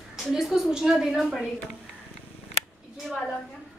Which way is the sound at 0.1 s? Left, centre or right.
Centre.